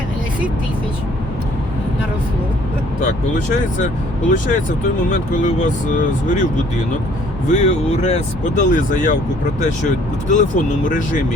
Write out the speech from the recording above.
7 тисяч наросло. Так, получається, в той момент, коли у вас згорів будинок, ви у РЕС подали заявку про те, що в телефонному режимі.